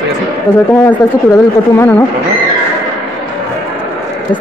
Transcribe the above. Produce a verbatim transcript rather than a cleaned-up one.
Para saber cómo está estructurado el cuerpo humano, ¿no?